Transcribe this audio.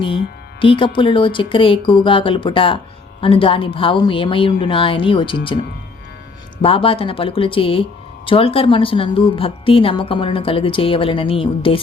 Tea కప్పులలో చక్కెర ఎక్కువగా కలుపుట అను దాని భావము ఏమయ్యుండునా అని యోచించెను. బాబా తన పలుకులచే చోల్కర్ మనసునందు భక్తి నమ్మకములను కలుగజేయవలెనని ఉద్దేశించారు.